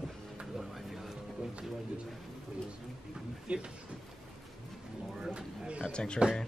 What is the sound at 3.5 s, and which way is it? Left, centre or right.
Speech, right.